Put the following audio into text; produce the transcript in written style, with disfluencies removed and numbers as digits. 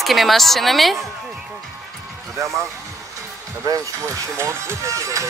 Машинами.